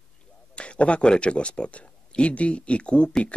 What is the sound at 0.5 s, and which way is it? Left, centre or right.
Speech, left.